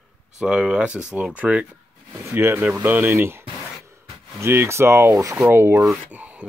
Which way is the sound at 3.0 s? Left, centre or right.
Right.